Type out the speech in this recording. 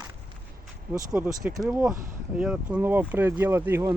Восходовське крило. Я планував переділати його.